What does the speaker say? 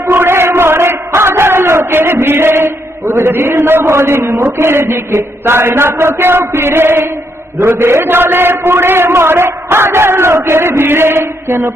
পুড়ে মরে হাজার লোকের ভিড়ে, ওদের জীর্ণ মলিন মুখের দিকে তাই না তো কেউ ফিরে। রোদে জলে পুড়ে মরে হাজার লোকের ভিড়ে। কেন?